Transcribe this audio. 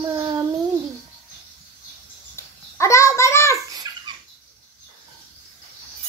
Mimpi. Ada badas.